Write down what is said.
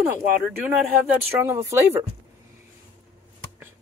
Water do not have that strong of a flavor.